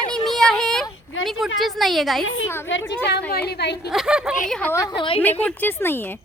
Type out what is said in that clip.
आणि मी आहे, मी कुठचीच नाहीये गाईस. घरची कामवाली बाई. मी कुठचीच नाहीये.